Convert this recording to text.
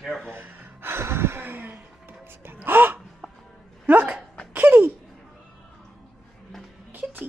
Careful. Look, kitty. Kitty.